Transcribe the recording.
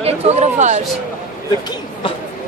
É que estou a gravar? Daqui!